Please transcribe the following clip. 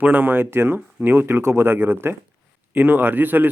ಪೂರ್ಣ ಮಾಹಿತಿಯನ್ನು ನೀವು ತಿಳ್ಕೊಬೋದಾಗಿರುತ್ತೆ. ಇನ್ನು ಅರ್ಜಿ ಸಲ್ಲಿಸುವ.